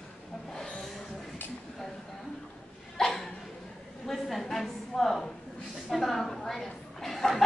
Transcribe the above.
Okay, put that down. Listen, I'm slow. With arthritis.